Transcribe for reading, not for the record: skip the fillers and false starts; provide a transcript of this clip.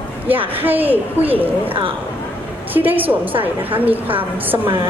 อยากให้ผู้หญิง ที่ได้สวมใส่นะคะมีความ smart.